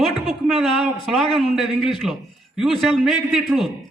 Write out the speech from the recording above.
Notebook మీద ఒక slogan ఉండేది ఇంగ్లీష్లో, you shall make the truth.